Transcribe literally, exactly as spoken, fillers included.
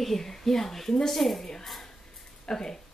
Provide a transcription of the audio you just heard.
Here. Yeah, like in this area. Okay.